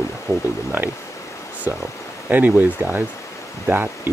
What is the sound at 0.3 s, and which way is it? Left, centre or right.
Speech, left.